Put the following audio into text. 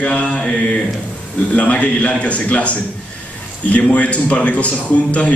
Acá, la Maca Aguilar, que hace clase, y que hemos hecho un par de cosas juntas.